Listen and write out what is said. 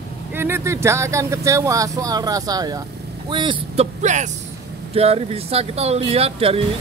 Ini tidak akan kecewa soal rasa ya. Wis the best. Dari bisa kita lihat dari